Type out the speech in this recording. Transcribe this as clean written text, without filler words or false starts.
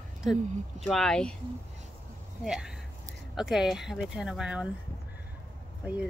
To dry. Yeah. Okay, I will turn around for you.